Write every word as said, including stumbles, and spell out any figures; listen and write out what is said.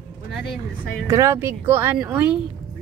Una din sa'yo. Grabe kuan oy.